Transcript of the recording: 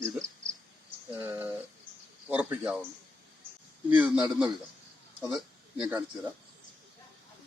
ഇത് ഉറപ്പിക്കാവുന്നു. ഇനി ഇത് നടുന്ന വിധം അത് ഞാൻ കാണിച്ചു തരാം.